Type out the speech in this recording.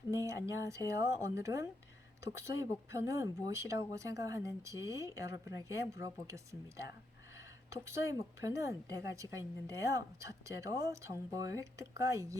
네, 안녕하세요. 오늘은 독서의 목표는 무엇이라고 생각하는지 여러분에게 물어보겠습니다. 독서의 목표는 네 가지가 있는데요. 첫째로 정보의 획득과 이해.